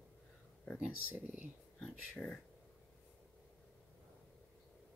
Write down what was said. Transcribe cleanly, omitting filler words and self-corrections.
Oregon City, not sure.